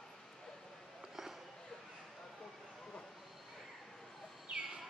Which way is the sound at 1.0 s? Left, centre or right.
Centre.